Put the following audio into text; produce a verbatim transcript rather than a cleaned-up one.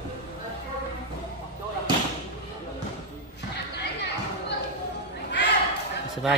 សេវា។